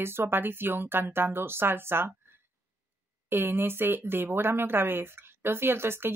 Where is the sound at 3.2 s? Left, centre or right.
Right.